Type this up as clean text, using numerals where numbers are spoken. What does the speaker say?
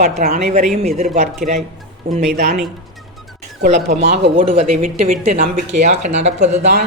அனைவரையும் எதிர்பார்க்கிறாய். உண்மைதானே? குழப்பமாக ஓடுவதை விட்டுவிட்டு நம்பிக்கையாக நடப்பதுதான்.